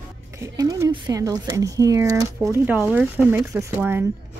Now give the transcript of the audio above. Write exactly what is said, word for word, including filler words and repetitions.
Okay, any new sandals in here? forty dollars. Who makes this one?